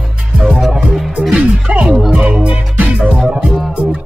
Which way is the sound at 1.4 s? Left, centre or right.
Right.